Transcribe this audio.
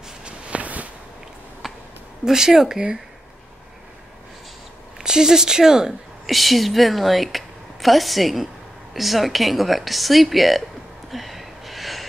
But she don't care. She's just chilling. She's been like fussing, so I can't go back to sleep yet.